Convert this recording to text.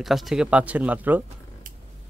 কাছ থেকে পাচ্ছেন মাত্র।